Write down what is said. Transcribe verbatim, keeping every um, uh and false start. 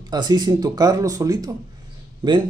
Así sin tocarlo solito. ¿Ven?